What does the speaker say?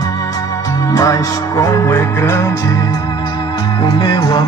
Mas como é grande o meu amor.